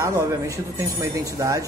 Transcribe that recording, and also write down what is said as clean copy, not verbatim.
Obviamente tu tens uma identidade.